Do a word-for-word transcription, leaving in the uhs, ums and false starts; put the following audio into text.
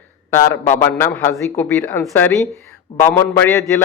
তার বাবার নাম হাজী কবির আনসারি। ব্রাহ্মণবাড়িয়া জেলা।